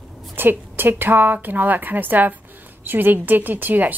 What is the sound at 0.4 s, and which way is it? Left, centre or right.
Speech, right.